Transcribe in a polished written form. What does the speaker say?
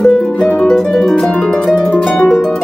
(no speech)